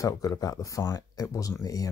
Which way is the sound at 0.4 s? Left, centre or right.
Left.